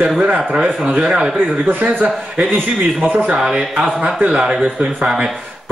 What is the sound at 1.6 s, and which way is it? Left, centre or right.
A man's voice, right.